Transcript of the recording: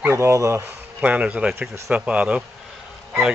Filled all the planters that I took the stuff out of. I